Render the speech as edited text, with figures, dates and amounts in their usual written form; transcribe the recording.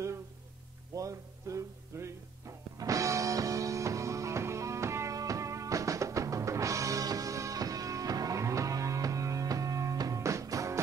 2, 1, 2, 3.